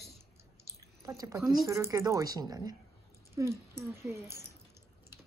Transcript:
パチパチするけど美味しいんだね。うん、美味しいです。